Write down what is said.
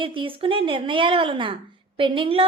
మీరు తీసుకునే నిర్ణయాల వలన పెండింగ్లో